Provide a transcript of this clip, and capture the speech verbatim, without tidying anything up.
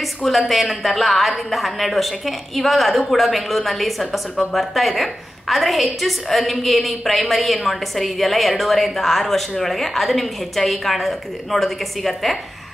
School ಅಂತ ಏನಂತಾರಲ್ಲ ಆರರಿಂದ ಹನ್ನೆರಡು ವರ್ಷಕ್ಕೆ, ಇವಾಗ ಅದು ಕೂಡ ಬೆಂಗಳೂರಿನಲ್ಲಿ ಸ್ವಲ್ಪ ಸ್ವಲ್ಪ ಬರ್ತಾ ಇದೆ. ಆದರೆ ಹೆಚ್ಚು ನಿಮ್ಗೆ ಏನು ಈ ಪ್ರೈಮರಿ ಏನು ಮಾಂಟೆಸರಿ ಇದೆಯಲ್ಲ ಎರಡೂವರೆಯಿಂದ ಆರು ವರ್ಷದೊಳಗೆ, ಅದು ನಿಮ್ಗೆ ಹೆಚ್ಚಾಗಿ ಕಾಣೋದಕ್ಕೆ ನೋಡೋದಕ್ಕೆ ಸಿಗತ್ತೆ.